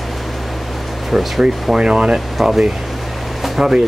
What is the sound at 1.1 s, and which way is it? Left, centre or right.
Speech, centre.